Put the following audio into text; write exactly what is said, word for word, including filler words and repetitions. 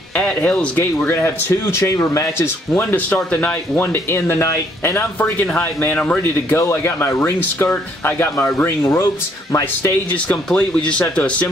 At Hell's Gate. We're going to have two chamber matches, one to start the night, one to end the night, and I'm freaking hyped, man. I'm ready to go. I got my ring skirt, I got my ring ropes, my stage is complete. We just have to assemble